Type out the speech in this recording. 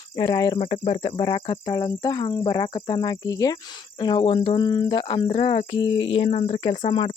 ರಾಯರ ಮಠಕ್ಕೆ ಬರಾಕತ್ತಾಳಂತ. ಹಂಗೆ ಬರಾಕತ್ತಾನ ಆಕಿಗೆ ಒಂದೊಂದು ಅಂದ್ರೆ ಆಕೆ ಏನಂದ್ರೆ ಕೆಲಸ.